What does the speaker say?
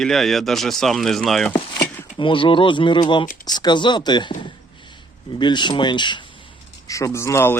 Я даже сам не знаю. Можу розміри вам сказати більш-менш, щоб знали.